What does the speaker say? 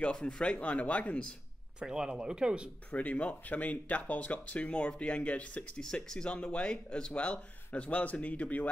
Go from Freightliner wagons. Freightliner locos. Pretty much. I mean, Dapol's got two more of the N-gauge 66s on the way as well as an EWS.